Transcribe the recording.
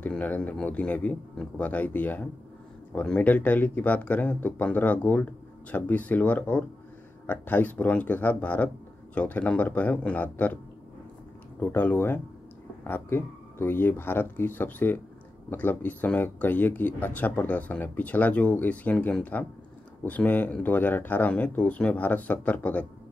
नरेंद्र मोदी ने भी इनको बधाई दिया है। और मेडल टैली की बात करें तो 15 गोल्ड, 26 सिल्वर और 28 ब्रॉन्ज के साथ भारत चौथे नंबर पर है। 69 टोटल वो है आपके। तो ये भारत की सबसे मतलब इस समय कहिए कि अच्छा प्रदर्शन है। पिछला जो एशियन गेम था उसमें 2018 में, तो उसमें भारत 70 पदक।